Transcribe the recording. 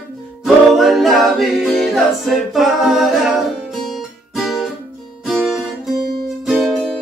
Todo en la vida se paga.